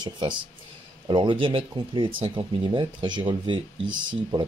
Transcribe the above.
Surface. Alors le diamètre complet est de 50 mm, j'ai relevé ici pour la